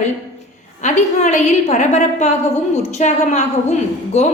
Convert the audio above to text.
அதிகாலையில் பரபரப்பாகவும் உற்சாகமாகவும்.